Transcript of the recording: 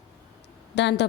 దాంతో.